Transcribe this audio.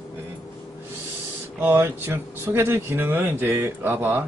네. 지금 소개해드릴 기능은 이제 라바.